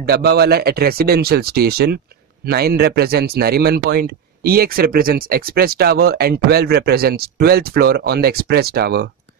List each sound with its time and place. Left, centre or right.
0.0 s speech: right